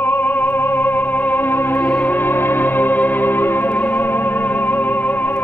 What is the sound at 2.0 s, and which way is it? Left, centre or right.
Music, left.